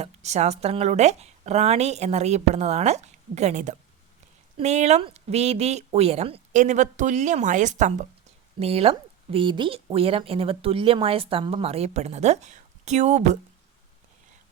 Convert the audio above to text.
ശാസ്ത്രങ്ങളുടെ റാണി എന്നറിയപ്പെടുന്നതാണ് ഗണിതം. നീളം, വീതി, ഉയരം എന്നിവ തുല്യമായ സ്തംഭം. നീളം, വീതി, ഉയരം എന്നിവ തുല്യമായ സ്തംഭം അറിയപ്പെടുന്നത് ക്യൂബ്.